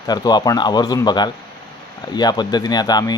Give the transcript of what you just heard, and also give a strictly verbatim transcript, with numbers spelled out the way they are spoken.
तर तो आपण आवर्जून बघाल. या पद्धतीने आता आम्ही.